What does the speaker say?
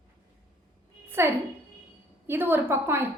சரி, இது ஒரு பக்கம்.